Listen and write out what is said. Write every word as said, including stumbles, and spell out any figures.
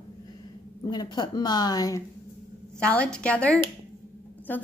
I'm gonna put my salad together. So